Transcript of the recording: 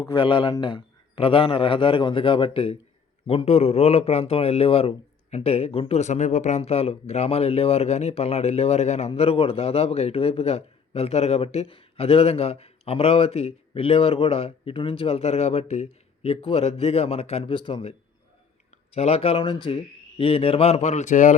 వెళ్ళాలన్న ప్రధాన రహదారిగా ఉంది కాబట్టి గుంటూరు రూరల్ ప్రాంతం వెళ్ళేవారు, అంటే గుంటూరు సమీప ప్రాంతాలు గ్రామాలు వెళ్ళేవారు కానీ, పల్నాడు వెళ్ళేవారు కానీ అందరూ కూడా దాదాపుగా ఇటువైపుగా వెళ్తారు కాబట్టి, అదేవిధంగా అమరావతి వెళ్ళేవారు కూడా ఇటు నుంచి వెళ్తారు కాబట్టి ఎక్కువ రద్దీగా మనకు కనిపిస్తుంది. చాలా కాలం నుంచి ఈ నిర్మాణ పనులు చేయాలి.